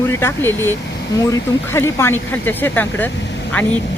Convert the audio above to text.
मोरी टाकलेली आहे, मोरीतून खाली पाणी खालच्या शेतांकडं आणि.